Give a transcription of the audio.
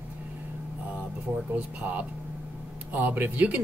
Before it goes pop. But if you can